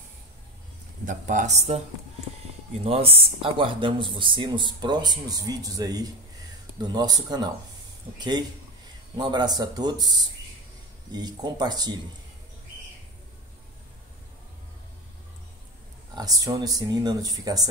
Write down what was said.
Da pasta. E nós aguardamos você nos próximos vídeos aí do nosso canal, ok? Um abraço a todos e compartilhe. Acione o sininho da notificação.